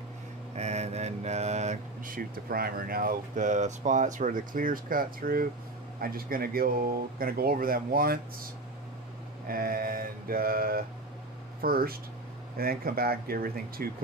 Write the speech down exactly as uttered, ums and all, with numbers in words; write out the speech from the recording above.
And then uh, shoot the primer. Now the spots where the clear's cut through, I'm just gonna go gonna go over them once and uh, first, and then come back and get everything two